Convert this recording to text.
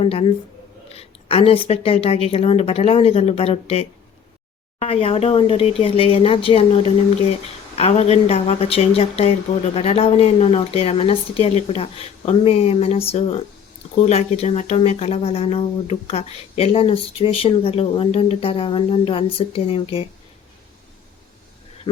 ಒಂದು ಅನ್ಎಕ್ಸ್ಪೆಕ್ಟೆಡ್ ಆಗಿ ಕೆಲವೊಂದು ಬದಲಾವಣೆಗಳು ಬರುತ್ತೆ. ಯಾವುದೋ ಒಂದು ರೀತಿಯಲ್ಲಿ ಎನರ್ಜಿ ಅನ್ನೋದು ನಿಮಗೆ ಆವಾಗಿಂದ ಆವಾಗ ಚೇಂಜ್ ಆಗ್ತಾ ಇರ್ಬೋದು. ಬದಲಾವಣೆಯನ್ನು ನೋಡ್ತೀರಾ. ಮನಸ್ಥಿತಿಯಲ್ಲಿ ಕೂಡ ಒಮ್ಮೆ ಮನಸ್ಸು ಕೂಲಾಗಿದ್ರೆ ಮತ್ತೊಮ್ಮೆ ಕಳವಳ, ನೋವು, ದುಃಖ ಎಲ್ಲನೂ ಸಿಚುವೇಶನ್ಗಳು ಒಂದೊಂದು ಥರ ಒಂದೊಂದು ಅನಿಸುತ್ತೆ ನಿಮಗೆ.